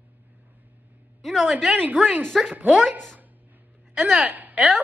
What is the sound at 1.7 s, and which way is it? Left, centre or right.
Speech, right.